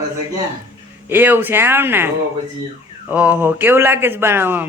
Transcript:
છે ક્યાં? એવું છે એમ ને? તો પછી. ઓહો, કેવું લાગે છે બનાવવામાં?